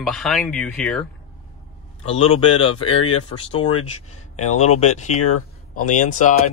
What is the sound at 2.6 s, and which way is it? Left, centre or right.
Speech, centre.